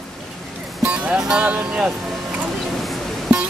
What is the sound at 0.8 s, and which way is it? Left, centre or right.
Speech, centre.